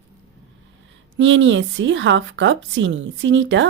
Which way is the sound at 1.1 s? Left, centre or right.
Right.